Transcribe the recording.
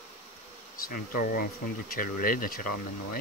Sunt ouă în fundul celulei, deci rame noi.